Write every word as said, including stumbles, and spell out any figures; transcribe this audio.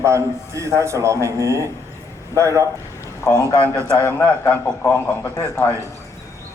บาลที่ท่าฉลอมแห่งนี้ ได้รับของการกระจายอำนาจการปกครองของประเทศไทย